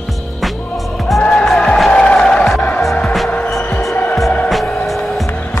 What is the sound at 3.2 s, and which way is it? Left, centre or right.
Music, left.